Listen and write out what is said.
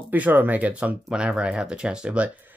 Be sure to make it some whenever I have the chance to, but.